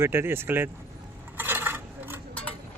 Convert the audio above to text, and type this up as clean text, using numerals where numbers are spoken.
పెట్టేది ఇసుక లేదు.